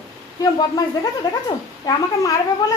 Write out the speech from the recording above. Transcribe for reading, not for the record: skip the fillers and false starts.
কিরম বদমাইশ, দেখেছো দেখেছো, আমাকে মারবে বলে।